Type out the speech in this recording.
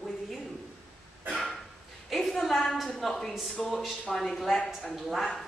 With you. If the land had not been scorched by neglect and lack.